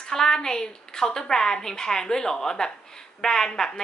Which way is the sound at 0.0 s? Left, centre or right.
Centre.